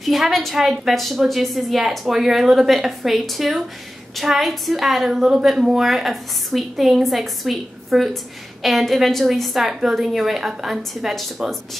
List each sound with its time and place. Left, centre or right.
0.0 s a woman's voice: centre